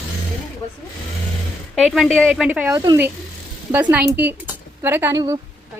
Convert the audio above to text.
8:20, 8:25 అవుతుంది. బస్ 9కి. త్వరగా కానివ్వు.